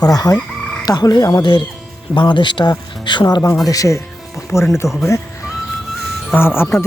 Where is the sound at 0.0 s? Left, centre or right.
Left.